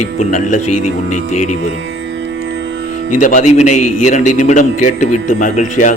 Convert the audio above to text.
நல்ல செய்தி உன்னை தேடி வரும். இந்த பதிவினை 2 நிமிடம் கேட்டுவிட்டு மகிழ்ச்சியாக.